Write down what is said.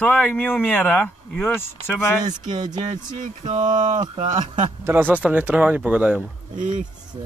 Człowiek mi umiera, już trzeba. Wszystkie dzieci kocha. Teraz zostaw, niech trochę oni pogadają. I chce.